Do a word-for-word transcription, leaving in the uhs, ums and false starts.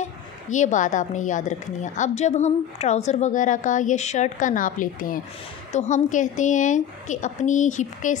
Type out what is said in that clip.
ये बात आपने याद रखनी है। अब जब हम ट्राउज़र वगैरह का या शर्ट का नाप लेते हैं तो हम कहते हैं कि अपनी हिप के।